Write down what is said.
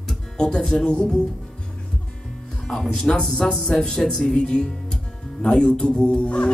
Otevřenou hubu. A už nás zase všetci vidí na YouTube.